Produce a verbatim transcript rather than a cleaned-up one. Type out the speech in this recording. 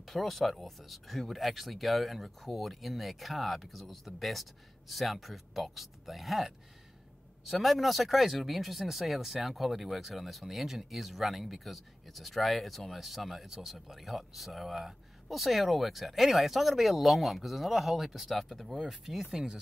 Pluralsight authors who would actually go and record in their car because it was the best soundproof box that they had. So maybe not so crazy. It'll be interesting to see how the sound quality works out on this one. The engine is running because it's Australia, it's almost summer, it's also bloody hot. So uh, we'll see how it all works out. Anyway, it's not gonna be a long one because there's not a whole heap of stuff, but there were a few things.